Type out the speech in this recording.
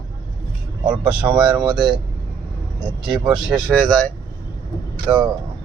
অল্প সময়ের মধ্যে ট্রিপও শেষ হয়ে যায়। তো।